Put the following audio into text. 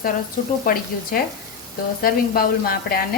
સરસ છૂટું પડી ગયું છે. તો સર્વિંગ બાઉલમાં આપણે આને